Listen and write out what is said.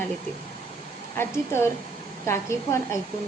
ते. आजी तर काकी पण ऐकून.